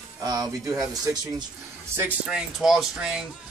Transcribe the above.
We do have the 6-string, 12-string.